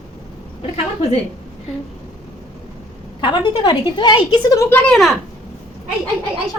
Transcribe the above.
ওটা খাবার খোঁজে, খাবার দিতে পারি কিন্তু এই কিছু তো মুখ লাগাইও না। এই এই এই এই।